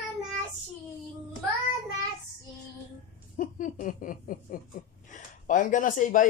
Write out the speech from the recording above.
Manasing, manasing. Oh, I'm gonna say bye.